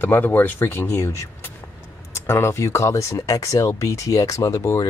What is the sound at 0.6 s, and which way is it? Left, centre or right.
Speech, left.